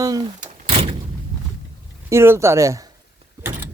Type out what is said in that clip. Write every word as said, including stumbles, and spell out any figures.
일월 달에.